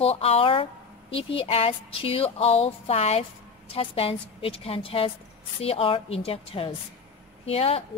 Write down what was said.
For our EPS 205 testbench, which can test CR injectors. Here.